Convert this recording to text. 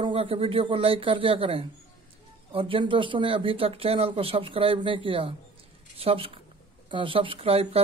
करूँगा कि वीडियो को लाइक कर दिया करें और जिन दोस्तों ने अभी तक चैनल को सब्सक्राइब नहीं किया, सब्सक्राइब कर।